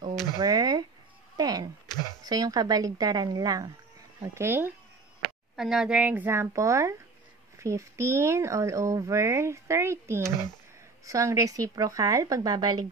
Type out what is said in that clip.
Over 10. So, yung kabaligtaran lang. Okay? Another example, 15 all over 13. So, ang reciprocal, pagbabaligtaran.